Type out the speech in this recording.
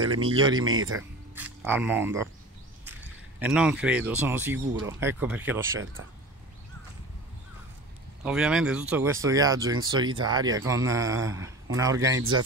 Delle migliori mete al mondo. E non credo, sono sicuro, ecco perché l'ho scelta. Ovviamente tutto questo viaggio in solitaria con una organizzazione.